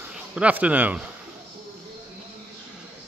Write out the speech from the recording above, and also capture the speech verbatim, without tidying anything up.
Good afternoon.